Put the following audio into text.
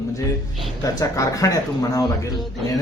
म्हणजे त्याच्या कारखान्यातून म्हणावं लागेल.